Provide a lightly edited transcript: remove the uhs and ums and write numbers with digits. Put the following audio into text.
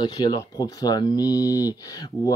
Créer leur propre famille.